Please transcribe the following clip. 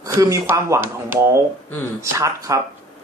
คือมีความหวานของมอลต์ อืม ชัดครับ